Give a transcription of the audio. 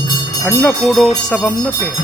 அன்னகூடோத்சவம்னு பேர்.